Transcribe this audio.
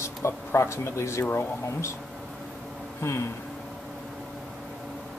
Approximately 0 ohms.